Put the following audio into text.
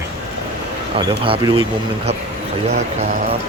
เดี๋ยวพาไปดูอีกมุมหนึ่งครับขออนุญาตครับ